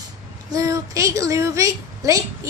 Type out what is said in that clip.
Little pig, little pig, lick.